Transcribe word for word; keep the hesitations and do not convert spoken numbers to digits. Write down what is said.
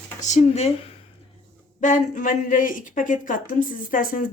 Şimdi ben vanilyayı iki paket kattım. Siz isterseniz